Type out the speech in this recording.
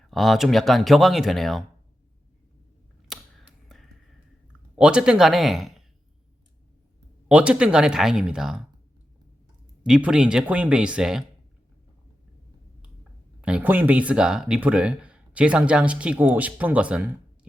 좀 약간 격앙이 되네요. 어쨌든 간에 다행입니다. 리플이 이제 코인베이스에, 아니 코인베이스가 리플을 재상장시키고 싶은 것은